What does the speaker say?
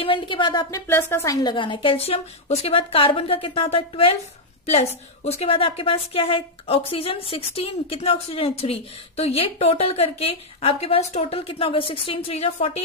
Element के बाद आपने प्लस का साइन लगाना है, कैल्शियम, उसके बाद कार्बन का कितना आता है 12 प्लस, उसके बाद आपके पास क्या है ऑक्सीजन 16, कितना ऑक्सीजन है 3, तो ये टोटल करके आपके पास टोटल कितना होगा 16 3 जो 48।